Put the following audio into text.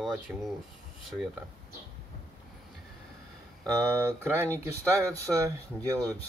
Давать ему света. Краники ставятся, делаются.